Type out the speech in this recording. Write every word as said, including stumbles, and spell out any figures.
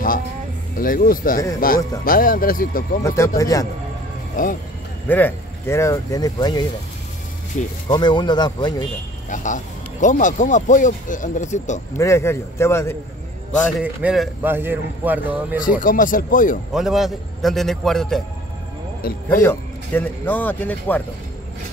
Ah, ¿le gusta? Va, Sí, me gusta. Vaya, Andresito, ¿cómo No estoy peleando. ¿Ah? Mire, quiero, tiene sueño, hija. Sí. Come uno, da sueño, hija. Ajá. Coma, coma pollo, Andresito. Mire, Sergio, usted va a decir, va a decir, mire, va a decir un cuarto. Mire, sí, comas el pollo. ¿Dónde va a decir? ¿Dónde tiene cuarto usted? El pollo. Sergio, tiene, no, tiene cuarto.